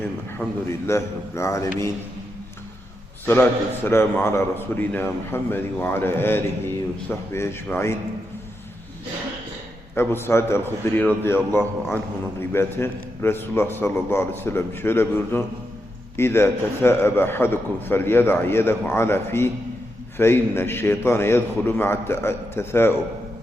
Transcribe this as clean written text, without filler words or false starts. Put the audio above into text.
Elhamdülillahi Rabbil alemin. Salatu vesselamu ala Resulina Muhammed ve ala alihi ve sahbihi ecma'in. Ebu Sa'd el-Hudri radıyallahu anh'un rivayeti, Resulullah sallallahu aleyhi ve sellem şöyle buyurdu: İzâ tesâebe ahadukum felyed'a yedehu ala fîh fe inne şeytâne yedhulu ma'a tesâub.